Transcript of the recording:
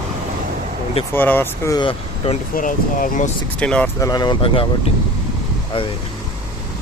24 అవర్స్కు 24 hours almost 16 hours అలానే ఉంటాం కాబట్టి అది.